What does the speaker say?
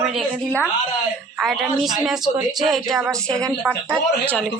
রেখে দিলাম। আর এটা মিসম্যাচ করছে, এটা আবার সেকেন্ড পার্টটা চালু।